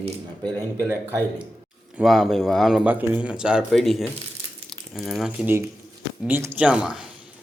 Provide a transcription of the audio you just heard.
પહેલાં એની પહેલાં ખાઈ લઈ. વાહ ભાઈ વાહ. હાલો, બાકીની ચાર પડી છે અને નાખી દી ગીચામાં.